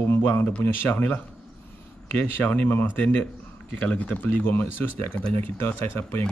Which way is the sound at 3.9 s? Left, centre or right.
Left.